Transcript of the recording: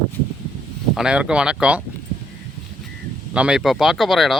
அனைவருக்கும் வணக்கம். நம்ம இப்போ பார்க்க போகிற இடம்.